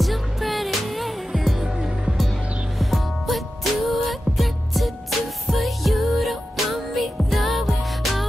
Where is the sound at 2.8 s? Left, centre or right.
Centre.